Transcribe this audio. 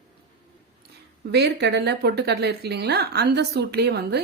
வேர்க்கடலை பொட்டுக்கடலை இருக்கு இல்லைங்களா, அந்த சூட்லேயே வந்து